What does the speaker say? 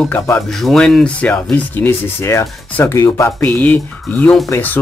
Kapab jwenn sèvis ki nesesè san ke yo pa peye yon pèso.